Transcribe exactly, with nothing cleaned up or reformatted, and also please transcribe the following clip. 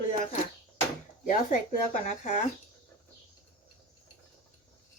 ลือค่ะ เดี๋ยวใส่เกลือก่อนนะคะ